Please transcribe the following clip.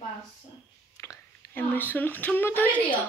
Basta. E mi sono Video.